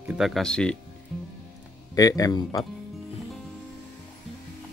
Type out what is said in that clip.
Kita kasih EM4.